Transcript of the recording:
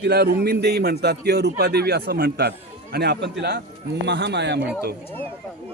तिला रुम्मिनदेई म्हणतात किंवा रूपादेवी असं म्हणतात आणि आपण तिला महामाया म्हणतो.